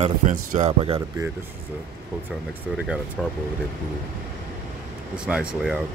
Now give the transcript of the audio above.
Another fence job, I got a bid. This is a hotel next door. They got a tarp over their pool. It's nice layout.